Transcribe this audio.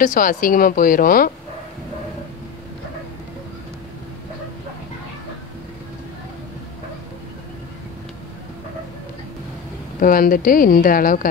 So அசிங்கமாக போயிடும். இப்போ வந்துட்டு இந்த அளவுக்கு.